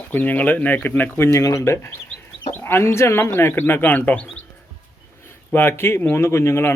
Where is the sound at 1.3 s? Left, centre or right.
Left.